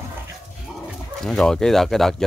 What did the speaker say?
Rồi cái đợt.